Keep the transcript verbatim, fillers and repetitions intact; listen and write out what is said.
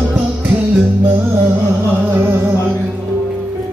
Magpakailanman.